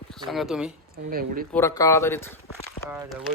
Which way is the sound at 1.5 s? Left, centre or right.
Centre.